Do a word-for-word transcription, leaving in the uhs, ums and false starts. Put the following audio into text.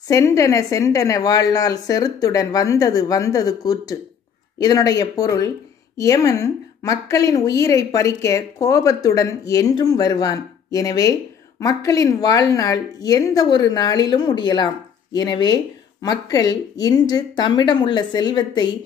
சென்றன சென்றன வாழ்நாள் செருத்துடன் வந்தது வந்தது கூற்று. இதனுடைய பொருள், யமன் மக்களின் உயிரை பறிக்க கோபத்துடன் என்றும் வருவான். எனவே மக்களின் வாழ்நாள் எந்த ஒரு நாளிலும் முடியலாம். எனவே மக்கள் இன்று தம்மிடமுள்ள செல்வத்தை